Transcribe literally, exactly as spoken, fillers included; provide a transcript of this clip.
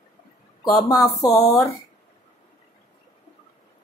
comma for.